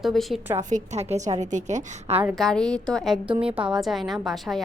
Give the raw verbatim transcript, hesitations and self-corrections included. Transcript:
বেশি ট্রাফিক থাকে চারিদিকে, আর গাড়ি তো একদমই পাওয়া যায় না বাসায়।